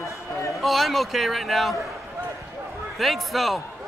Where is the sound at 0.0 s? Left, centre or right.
Left.